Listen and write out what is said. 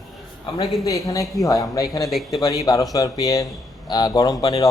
আমরা কিন্তু এখানে কি হয়, আমরা এখানে দেখতে পারি 1200 RPM গরম পানির।